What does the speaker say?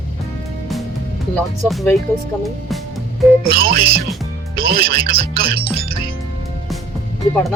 Lots of vehicles coming. No issue, no issue. Vehicles ഒക്കെ വരും. ഇത്. ഇത്.